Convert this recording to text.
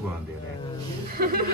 なんだよね。